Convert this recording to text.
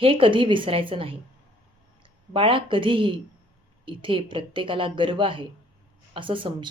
हे कधी विसरायचं नाही. बाळा, कधीही इथे प्रत्येकाला गर्व आहे असं समजून.